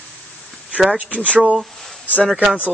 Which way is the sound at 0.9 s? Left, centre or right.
Right.